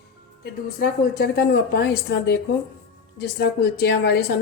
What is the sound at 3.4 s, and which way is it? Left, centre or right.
Speech, left.